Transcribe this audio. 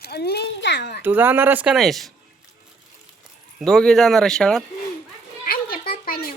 तू जाणारच का नाहीस? दोघी जाणार आहेस शाळात? आमच्या पप्पाने.